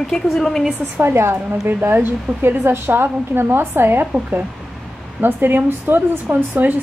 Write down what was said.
Por que que os iluministas falharam? Na verdade, porque eles achavam que na nossa época nós teríamos todas as condições de